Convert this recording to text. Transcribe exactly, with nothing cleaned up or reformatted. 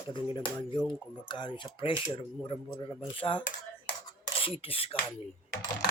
Tanungin naman yung kung magkano sa presyo, mura-mura naman sa C T scan.